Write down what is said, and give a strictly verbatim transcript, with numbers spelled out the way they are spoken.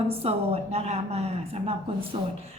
คนโสดนะคะมาสำหรับคนโสด